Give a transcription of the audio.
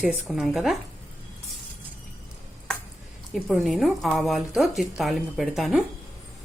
చేసుకున్నాం కదా. ఇప్పుడు నేను ఆవాలతో తాలింపు పెడతాను.